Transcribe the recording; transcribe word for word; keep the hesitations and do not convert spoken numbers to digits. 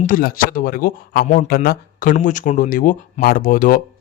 ಒಂದು ಲಕ್ಷದವರೆಗೂ ಅಮೌಂಟನ್ನು ಕಣ್ಮುಚ್ಕೊಂಡು ನೀವು ಮಾಡ್ಬೋದು.